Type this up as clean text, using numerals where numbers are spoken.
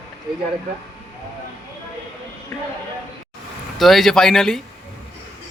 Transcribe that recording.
এই যে আরেকটা। তো এই যে ফাইনালি।